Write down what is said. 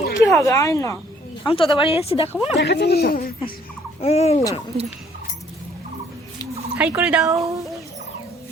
কি হবে? আয় না, আমি তোদের বাড়ি এসেছি, দেখাবো না? হাই করে দাও।